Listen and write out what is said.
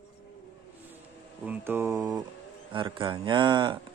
Untuk harganya